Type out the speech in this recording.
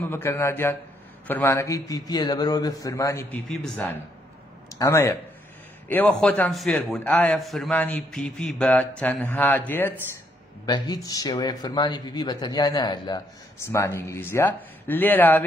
بکەر نادیار؟ فرمانەکەی PP یە، لەبەرەوە بێ فرمانی PP بزانین. ئەمە یەک. ئێوە خۆتان فێر بوون ئایا فرمانی PP بە تەنها دێت؟ بە هیچ شێوەیەک فرمانی PP بە تەنیا نایەت لە زمانی ئینگلیزیا. لێرە.